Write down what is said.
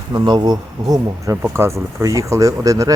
На нову гуму вже показували. Проїхали один рейс.